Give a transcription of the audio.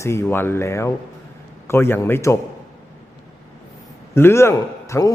4 วันแล้ว ก็ยังไม่จบ เรื่องทั้ง